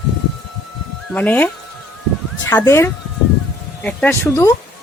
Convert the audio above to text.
মানে ছাদের একটা শুধু।